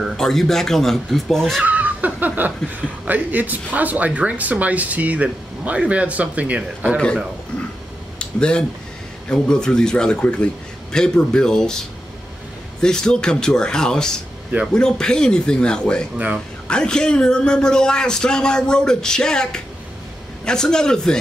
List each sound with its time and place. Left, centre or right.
0.2 s speech: centre
1.6 s speech: centre
8.2 s a sound: centre
9.3 s a man's voice: centre
12.8 s a man's voice: centre